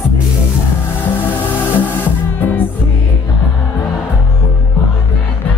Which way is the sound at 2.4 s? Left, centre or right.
Left.